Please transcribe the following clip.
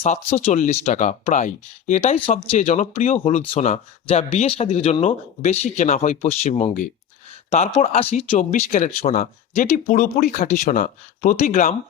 740 টাকা প্রায়। এটাই সবচেয়ে জনপ্রিয় হলুদ সোনা, যা বিয়ে শাদির জন্য বেশি কেনা হয় পশ্চিমবঙ্গে। তারপর আসি 24 ক্যারেট সোনা, যেটি পুরোপুরি খাঁটি সোনা। প্রতি গ্রাম